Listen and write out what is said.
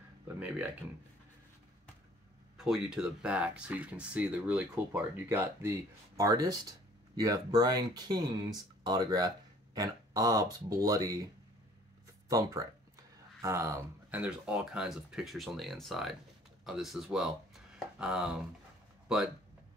But maybe I can pull you to the back so you can see the really cool part. You got the artist, you have Brian King's autograph, and Obb's bloody thumbprint. And there's all kinds of pictures on the inside of this as well. But